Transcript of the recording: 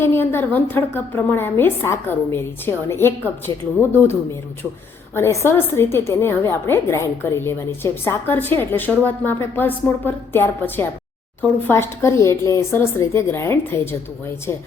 એની અંદર 1/3 કપ પ્રમાણે અમે સાકર ઉમેરી છે અને 1 કપ જેટલું હું દૂધ ઉમેરું છું અને સરસ રીતે તેને હવે આપણે ગ્રાઇન્ડ કરી લેવાની છે. સાકર છે એટલે શરૂઆતમાં આપણે પલ્સ મોડ પર, ત્યાર પછી આપણે થોડું ફાસ્ટ કરીએ એટલે સરસ રીતે ગ્રાઇન્ડ થઈ જતું હોય છે.